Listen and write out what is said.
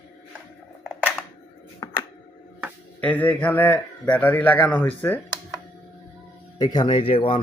এই যে এখানে ব্যাটারি লাগানো হয়েছে, এখানে এই যে অন।